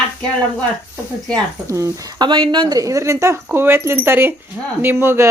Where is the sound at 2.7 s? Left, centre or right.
Right.